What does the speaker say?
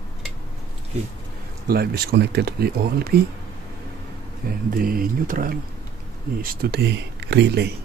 Okay. Live is connected to the OLP and the neutral is to the relay.